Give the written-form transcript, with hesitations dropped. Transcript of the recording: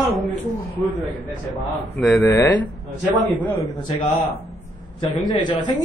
공개 보여드려야겠네, 제 방. 네네. 제 방이고요. 여기서 제가 굉장히 제가 생일.